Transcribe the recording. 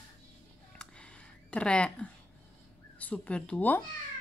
3 super duo.